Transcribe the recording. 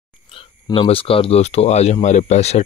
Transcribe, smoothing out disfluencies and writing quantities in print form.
नमस्कार दोस्तों, आज हमारे पास है।